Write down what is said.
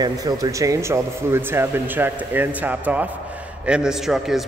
And filter change. All the fluids have been checked and topped off, and this truck is